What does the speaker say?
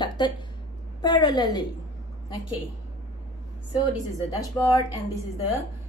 Conducted parallelly. Okay, so this is the dashboard and this is the